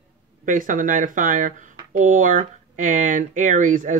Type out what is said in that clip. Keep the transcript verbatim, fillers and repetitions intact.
based on the Knight of Fire, or an Aries as